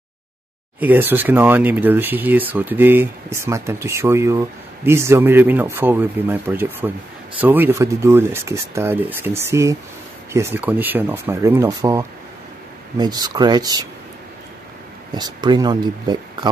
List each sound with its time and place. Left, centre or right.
0.7 s speech: centre
15.1 s speech: centre